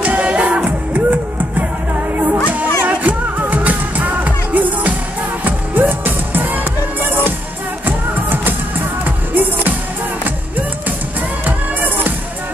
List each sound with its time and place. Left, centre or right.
0.0 s music: right
7.8 s music: right
11.4 s music: right